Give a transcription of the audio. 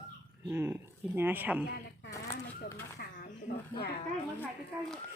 กินเนื้อฉ่ำ นะคะมาชมมะขาม ใกล้มาถ่ายใกล้ๆ